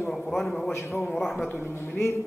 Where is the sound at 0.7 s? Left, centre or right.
Left.